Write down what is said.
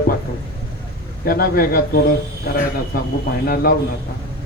पाठवू, त्यांना वेगात थोडं करायला सांगू, महिना लावू नका.